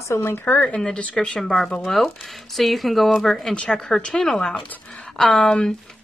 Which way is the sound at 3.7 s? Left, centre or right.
Left.